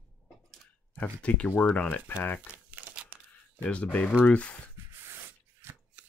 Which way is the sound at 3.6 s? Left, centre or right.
Left.